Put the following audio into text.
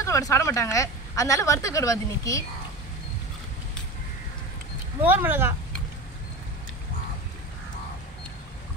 கருவாடு சாப்பிட மாட்டாங்க, அதனால வறுத்த கருவாடு இன்னைக்கு. மோர் மிளகா.